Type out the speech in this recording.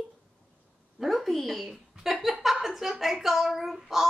Rupee. That's what I call RuPaul.